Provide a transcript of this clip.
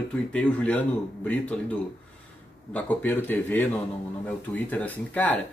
Tuitei o Juliano Brito ali da Copeiro TV no meu Twitter, assim, cara.